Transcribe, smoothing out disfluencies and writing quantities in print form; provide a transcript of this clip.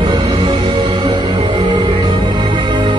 (no speech)